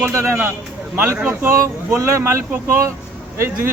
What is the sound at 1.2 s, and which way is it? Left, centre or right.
Speech, right.